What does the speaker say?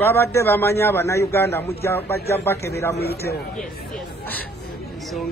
Babadde bamanyi Abannayuganda bajja bakebera muyitewo. Yes.